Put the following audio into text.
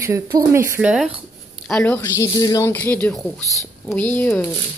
Pour mes fleurs, alors j'ai de l'engrais de rose. Oui,